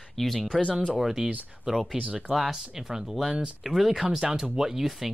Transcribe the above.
Using prisms or these little pieces of glass in front of the lens. It really comes down to what you think.